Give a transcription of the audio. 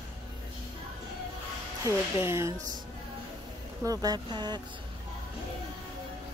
Headbands, little backpacks.